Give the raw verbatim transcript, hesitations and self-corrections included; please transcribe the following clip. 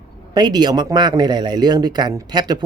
ไม่ดีเอามากๆในหลาย ๆ เรื่องด้วยกันแทบจะ